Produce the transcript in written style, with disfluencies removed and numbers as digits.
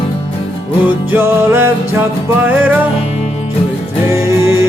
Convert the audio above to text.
উজ্জ্বল এক ঝাঁক পায়রা চৈত্রের।